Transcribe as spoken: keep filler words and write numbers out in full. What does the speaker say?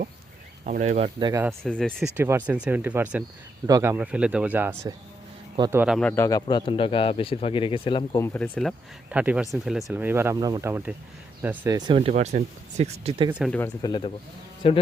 আমরা এবার দেখা যাচ্ছে যে sixty percent seventy percent ডগা আমরা ফেলে দেবো যা আছে। গতবার আমরা ডগা, পুরাতন ডগা বেশিরভাগই রেখেছিলাম, কম ফেলেছিলাম, থার্টি পার্সেন্ট ফেলেছিলাম। এবার আমরা মোটামুটি যাচ্ছে seventy percent, sixty থেকে সেভেন্টি পার্সেন্ট ফেলে দেবো। সেভেন্টি।